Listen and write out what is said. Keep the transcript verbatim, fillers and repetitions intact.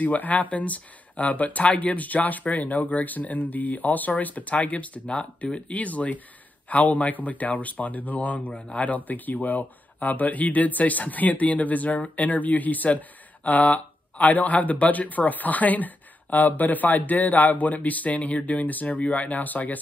What happens. Uh, but Ty Gibbs, Josh Berry, and Noah Gragson in the All-Star race, but Ty Gibbs did not do it easily. How will Michael McDowell respond in the long run? I don't think he will. Uh, but he did say something at the end of his interview. He said, uh, I don't have the budget for a fine, uh, but if I did, I wouldn't be standing here doing this interview right now. So I guess